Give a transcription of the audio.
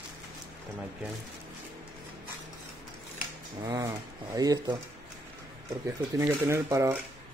Kita naikkan. Ah, ahí está. Porque esto tiene que tener para.